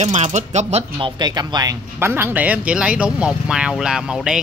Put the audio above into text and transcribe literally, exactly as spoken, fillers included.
Mavic cấp mít một cây cam vàng. Bánh thắng đĩa em chỉ lấy đúng một màu là màu đen.